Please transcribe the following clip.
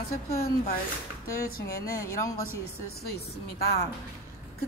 슬픈 말들 중에는 이런 것이 있을 수 있습니다.